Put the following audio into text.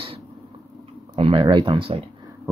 On my right hand side.